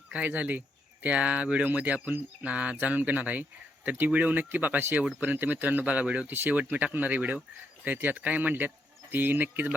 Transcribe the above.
काय झाले त्या व्हिडिओमध्ये आपण जाणून घेणार आहे. तर ती व्हिडिओ नक्की बघा शेवटपर्यंत मित्रांनो, बघा व्हिडिओ ती शेवट मी टाकणार आहे व्हिडिओ. तर त्यात काय म्हणल्यात ती नक्कीच.